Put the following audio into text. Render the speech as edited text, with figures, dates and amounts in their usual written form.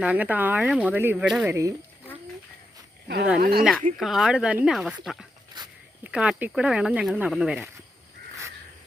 അങ്ങ് താഴെ മുതൽ ഇവിടെ വരെയും ഇത് തന്നെ കാട് തന്നെ അവസ്ഥ. ഈ കാട്ടിക്കൂടെ വേണം ഞങ്ങൾ നടന്നു വരാൻ.